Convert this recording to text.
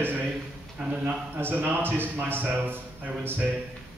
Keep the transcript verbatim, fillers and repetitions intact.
And an, as an artist myself, I would say.